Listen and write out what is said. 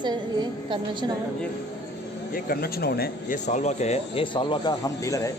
ये convection oven, ये convection oven है, ये साल्वा का है, ये साल्वा का हम डीलर है।